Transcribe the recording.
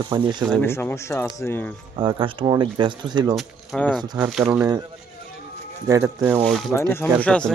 পানি এসে যাবে। সমস্যা আছে। আর কাস্টমার অনেক ব্যস্ত ছিল, ব্যস্ত থাকার কারণে গাড়িটাতে সমস্যা আছে।